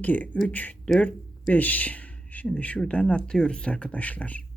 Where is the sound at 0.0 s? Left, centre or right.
Centre.